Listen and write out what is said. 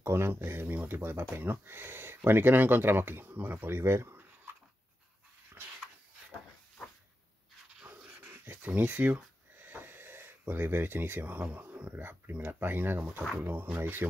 Conan es el mismo tipo de papel, ¿no? Bueno, ¿y qué nos encontramos aquí? Bueno, podéis ver este inicio. Podéis ver este inicio, vamos, la primera página, como está todo, una edición.